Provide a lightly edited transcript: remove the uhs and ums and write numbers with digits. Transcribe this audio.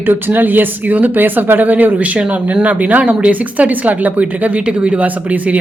YouTube channel. S, இது வந்து பேசப்பட வேண்டிய ஒரு விஷயம் என்ன அப்படின்னா, நம்முடைய 6:30 ஸ்லாட்டில் போயிட்டு இருக்க வீட்டுக்கு வீடு வாசப்படி சீரியல்.